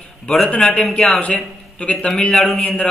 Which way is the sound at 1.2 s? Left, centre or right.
Left.